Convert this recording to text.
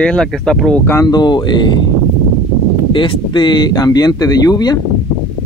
Es la que está provocando este ambiente de lluvia.